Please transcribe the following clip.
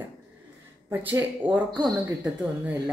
പക്ഷേ ഉറക്കമൊന്നും കിട്ടത്തൊന്നുമില്ല.